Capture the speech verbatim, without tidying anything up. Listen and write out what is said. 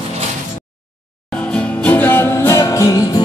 You got lucky.